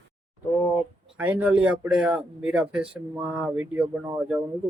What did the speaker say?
તો ફાઇનલી આપણે આ મીરા ફેશનમાં વિડીયો બનાવવા જવાનું હતું.